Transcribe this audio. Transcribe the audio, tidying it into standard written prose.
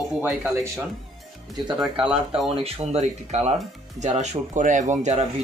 অপু ভাই কালেকশন। জুতাটার কালারটা অনেক সুন্দর একটি কালার, যারা শ্যুট করে এবং যারা।